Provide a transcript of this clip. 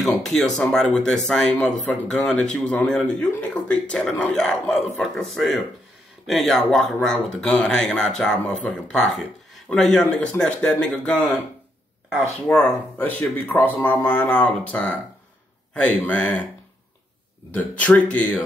You gonna kill somebody with that same motherfucking gun that you was on the internet? You niggas be telling on y'all motherfucking self. Then y'all walk around with the gun hanging out y'all motherfucking pocket. When that young nigga snatched that nigga gun, I swear, that shit be crossing my mind all the time. Hey, man, the trick is,